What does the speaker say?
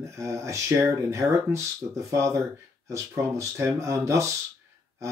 A shared inheritance that the Father has promised him and us.